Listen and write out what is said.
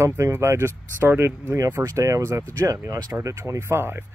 Something that I just started, first day I was at the gym, I started at 25.